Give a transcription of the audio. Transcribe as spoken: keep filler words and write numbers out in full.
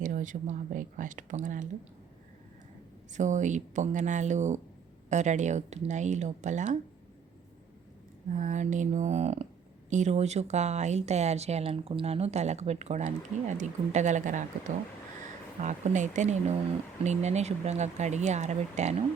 ఈరోజు మా బ్రేక్ఫాస్ట్ పొంగనాలు. సో ఈ పొంగనాలు రెడీ అవుతున్నాయి. లోపల నేను ఈరోజు ఒక ఆయిల్ తయారు చేయాలనుకున్నాను తలకు పెట్టుకోవడానికి. అది గుంటగలగరాకుతో. ఆకునైతే నేను నిన్ననే శుభ్రంగా కడిగి ఆరబెట్టాను.